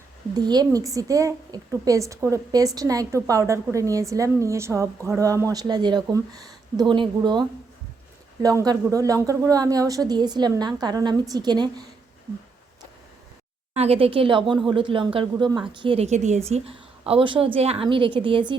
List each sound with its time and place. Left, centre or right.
0.3 s a woman's voice: centre
13.7 s a woman's voice: right